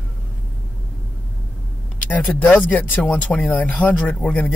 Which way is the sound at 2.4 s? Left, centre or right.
Left.